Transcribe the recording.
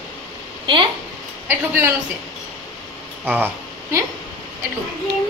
હે, એટલું પીવાનું છે? હા. હે, એટલું.